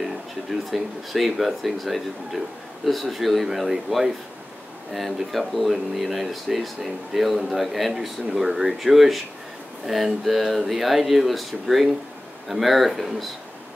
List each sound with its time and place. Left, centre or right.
0.0 s speech: centre